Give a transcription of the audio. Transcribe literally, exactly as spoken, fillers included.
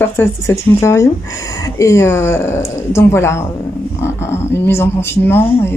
Faire cette, cette interview. Et euh, donc voilà, un, un, une mise en confinement. Et